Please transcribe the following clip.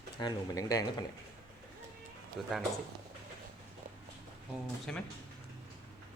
หน้าหนูเหมือนแดงๆหรือเปล่าเนี่ย ดูตาหน่อยสิ โอ้ใช่ไหม